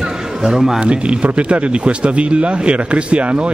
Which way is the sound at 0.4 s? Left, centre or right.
Centre.